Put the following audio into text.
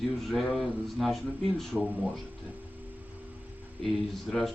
Вже значно більшого можете. І зрештою.